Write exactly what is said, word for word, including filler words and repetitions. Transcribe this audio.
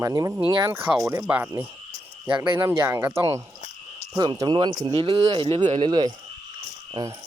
บาดนี้มันมีงานเข่าได้บาทนี่ อยากได้น้ำยางก็ต้อง เพิ่มจำนวนขึ้นเรื่อยๆเรื่อยๆเรื่อยๆ อ่า